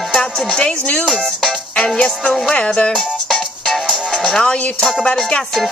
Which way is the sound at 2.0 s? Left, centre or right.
Centre.